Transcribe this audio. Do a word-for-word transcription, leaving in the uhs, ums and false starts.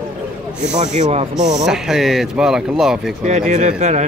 يباقيوها في l'Europe. صحيت، بارك الله فيكم. فيها des repères.